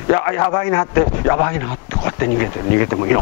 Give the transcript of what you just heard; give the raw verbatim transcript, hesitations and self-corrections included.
や、やばいなって、やばいなって、こうやって逃げて、逃げてもいいの。